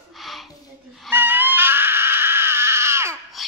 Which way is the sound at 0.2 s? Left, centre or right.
Centre.